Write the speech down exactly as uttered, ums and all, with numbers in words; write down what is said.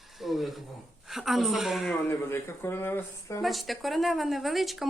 О, як був. Ану. Особа у нього невелика коренева система. Бачите, коренева невеличка.